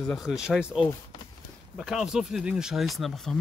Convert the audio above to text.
Sache. Scheiß auf. Man kann auf so viele Dinge scheißen, aber Familie.